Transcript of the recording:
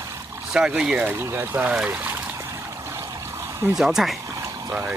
下一个月应该在用脚踩，在。